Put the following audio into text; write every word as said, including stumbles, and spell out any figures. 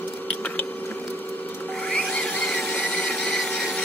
(no speech)